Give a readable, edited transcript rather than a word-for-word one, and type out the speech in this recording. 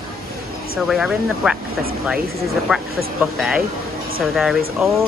So we are in the breakfast place. This is the breakfast buffet. So there is all